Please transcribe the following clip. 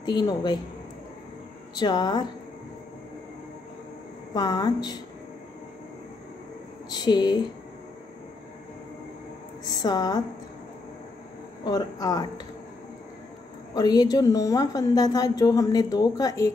3 हो गए, 4, 5, 6, 7 और 8। और ये जो 9वां फंदा था जो हमने 2 का 1